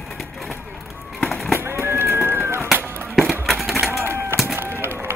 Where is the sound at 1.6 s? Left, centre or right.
Right.